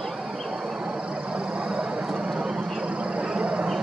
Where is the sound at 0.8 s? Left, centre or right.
Right.